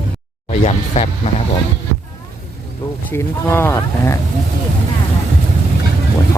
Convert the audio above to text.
ยำแซ่บนะครับผม ลูกชิ้นทอดนะฮะ